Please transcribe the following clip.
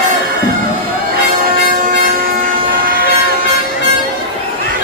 (no speech)